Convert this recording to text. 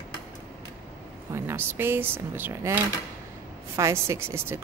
Enough space, and was right there. 5, 6 is the